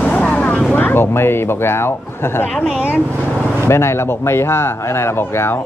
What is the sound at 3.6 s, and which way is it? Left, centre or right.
Speech, left.